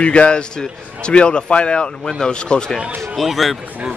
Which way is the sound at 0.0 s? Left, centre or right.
Left.